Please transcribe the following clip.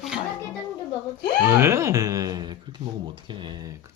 한 개 정도 먹어도 왜? 그렇게 먹으면 어떡해.